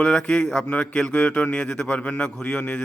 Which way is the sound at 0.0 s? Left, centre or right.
Centre.